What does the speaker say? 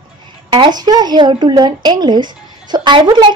As we are here to learn English, so I would like